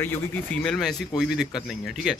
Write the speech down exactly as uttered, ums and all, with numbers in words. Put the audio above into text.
रही होगी कि फीमेल में ऐसी कोई भी दिक्कत नहीं है, ठीक है।